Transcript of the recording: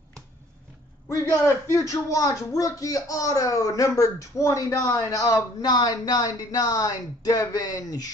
We've got a Future Watch rookie auto, number 29 of 999, Devin